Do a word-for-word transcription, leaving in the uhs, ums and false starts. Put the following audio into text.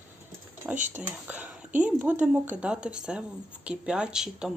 Бачите як? І будемо кидати все в кип'ячі томати.